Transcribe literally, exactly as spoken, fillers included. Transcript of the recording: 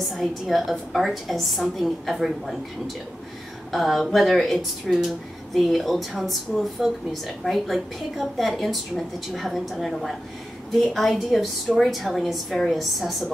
Idea of art as something everyone can do, uh, whether it's through the Old Town School of Folk Music, right? Like pick up that instrument that you haven't done in a while. The idea of storytelling is very accessible.